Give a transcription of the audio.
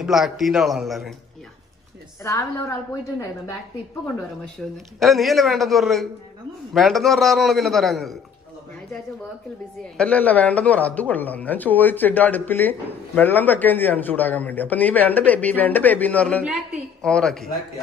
Black ടീന്റെ ആളാണല്ലേ? രാവിലെ ഒരാൾ പോയിട്ടുണ്ടായിരുന്നു, ബ്ലാക്ക് ടീ ഇപ്പൊ കൊണ്ടുവരാം മഷു. അല്ല, നീയല്ലേ വേണ്ടെന്ന് പറഞ്ഞത്? വേണ്ടെന്ന് പറഞ്ഞാണോ പിന്നെ തരാഞ്ഞത്? ഞാൻ വിചാരിച്ച വർക്കിൽ ബിസി ആയി. അല്ല അല്ല, വേണ്ടെന്ന് പറ. അത് കൊള്ളാം. ഞാൻ ചോദിച്ചിട്ട് അടുപ്പില് വെള്ളം വെക്കുകയും ചെയ്യാണ് ചൂടാക്കാൻ വേണ്ടി. അപ്പൊ നീ വേണ്ട ബേബി വേണ്ട ബേബി എന്ന് പറഞ്ഞ് ഓവറാക്കി.